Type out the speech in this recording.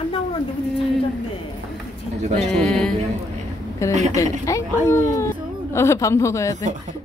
안 나오는데 어디 잘 잡네. 이제 나 네. 추워지는데. 그러니까 아이고. 밥 먹어야 돼.